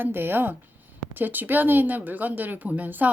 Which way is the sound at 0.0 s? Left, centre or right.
Right.